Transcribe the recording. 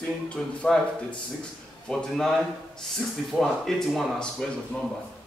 25, 36, 49, 64, and 81 are squares of number.